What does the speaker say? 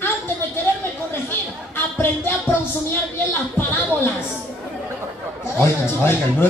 Antes de quererme corregir, aprendí a pronunciar bien las parábolas. Oiga, oiga, no.